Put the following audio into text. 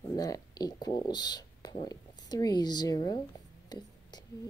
And that equals 0.30 15.